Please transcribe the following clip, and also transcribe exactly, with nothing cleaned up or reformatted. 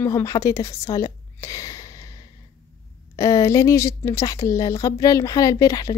المهم حطيته في الصالة. آه لاني جيت مسحت الغبرة المحل البارح.